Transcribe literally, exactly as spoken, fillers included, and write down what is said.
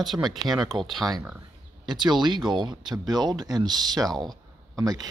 That's a mechanical timer. It's illegal to build and sell a mechanical